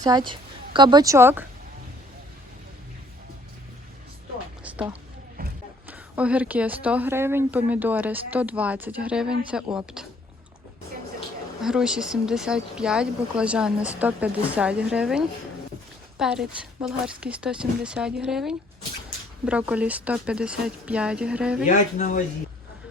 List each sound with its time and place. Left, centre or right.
0.0 s speech: centre
4.6 s music: centre
5.4 s mechanisms: right
5.9 s speech: centre
11.6 s speech: centre
21.7 s speech: left